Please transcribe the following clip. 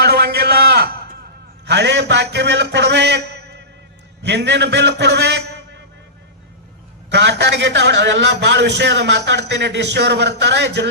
ಮಾಡುವಂಗಿಲ್ಲ. ಹಳೆ ಬಾಕಿ ಬಿಲ್ ಕೊಡ್ಬೇಕು, ಹಿಂದಿನ ಬಿಲ್ ಕೊಡ್ಬೇಕು. ಕಾಟ ಗೀಟ ಅದೆಲ್ಲ ಬಾಳ ವಿಷಯ ಅದ, ಮಾತಾಡ್ತೀನಿ. DC ಅವರು ಬರ್ತಾರೆ, ಜಿಲ್ಲಾ.